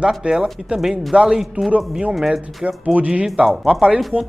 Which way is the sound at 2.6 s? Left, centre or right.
Right.